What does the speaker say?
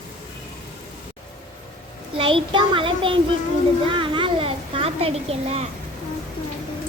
லைட்டாக மழை பெஞ்சிட்டு இருந்தது, ஆனால் காற்றடிக்கலை.